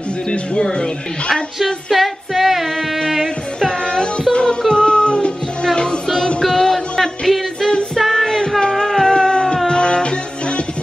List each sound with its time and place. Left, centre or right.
0.3 s speech: left
1.3 s a sound: centre
4.3 s music: left
6.4 s music: centre
9.1 s music: left